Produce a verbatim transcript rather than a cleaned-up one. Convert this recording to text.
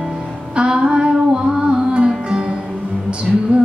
I wanna go to.